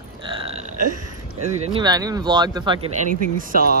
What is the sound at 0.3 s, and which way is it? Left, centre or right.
Burping, centre.